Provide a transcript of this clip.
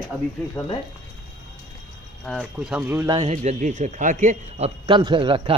अब इसी समय कुछ अमरूद लाए हैं, जल्दी से खा के अब कल से रखा।